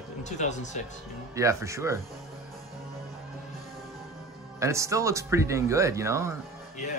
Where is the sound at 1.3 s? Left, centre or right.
Centre.